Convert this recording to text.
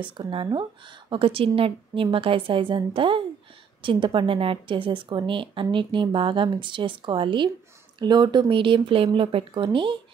చేసుకున్నాను. ఒక చిన్న నిమ్మకాయ సైజ్ అంతా చింతపండుని యాడ్ చేసేసుకొని అన్నిటినీ బాగా మిక్స్ చేసుకోవాలి. లో టు మీడియం ఫ్లేమ్లో పెట్టుకొని.